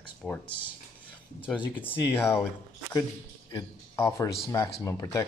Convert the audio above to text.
Xports. So as you can see how it offers maximum protection.